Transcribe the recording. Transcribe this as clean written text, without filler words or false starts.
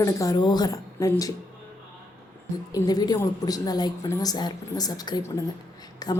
எனக்கு அரோகரா. நன்றி. இந்த வீடியோ உங்களுக்கு பிடிச்சிருந்தா லைக் பண்ணுங்கள், ஷேர் பண்ணுங்கள், சப்ஸ்கிரைப் பண்ணுங்கள்.